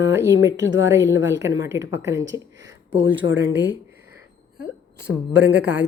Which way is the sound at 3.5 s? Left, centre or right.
Right.